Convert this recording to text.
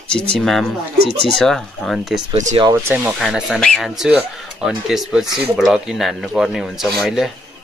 चिची माम चिची छ। अनि त्यसपछि अब चाहिँ म खानासाना खान्छु, अनि त्यसपछि भ्लग इन हान्नुपर्ने हुन्छ मैले।